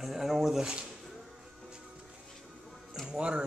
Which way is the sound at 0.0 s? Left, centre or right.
Centre.